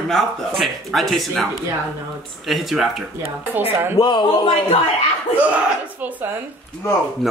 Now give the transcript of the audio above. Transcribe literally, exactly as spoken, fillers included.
Your mouth though. Okay, I taste it now. Yeah, no, it's... It hits you after. Yeah. Full send. Whoa, whoa, Oh my god, Alex! Just full send. No. No.